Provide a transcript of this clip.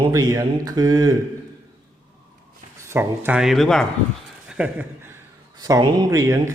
เหรียญคือ สองใจหรือเปล่า สองเหรียญ